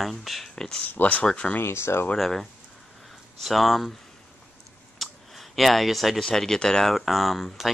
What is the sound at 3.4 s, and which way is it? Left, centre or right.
Speech, centre.